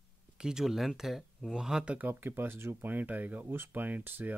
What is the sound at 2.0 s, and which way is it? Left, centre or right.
Speech, right.